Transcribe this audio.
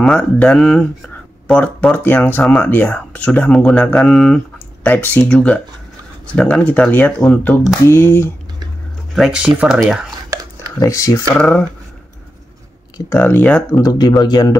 Dan port-port yang sama, dia sudah menggunakan Type C juga. Sedangkan kita lihat untuk di receiver ya, receiver kita lihat untuk di bagian.